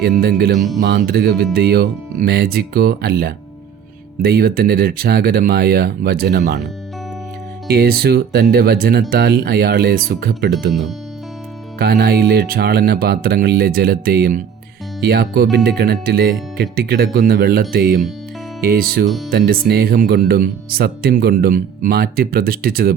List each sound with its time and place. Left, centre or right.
0.2 s speech: right
0.5 s speech: centre
0.8 s music: right
1.5 s speech: right
7.7 s speech: right
11.8 s speech: right